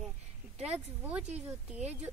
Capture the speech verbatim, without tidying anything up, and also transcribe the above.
Drugs वो चीज़ होती है जो।